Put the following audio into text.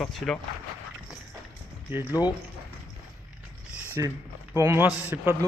Partie là, il y a de l'eau. Pour moi, c'est pas de l'eau.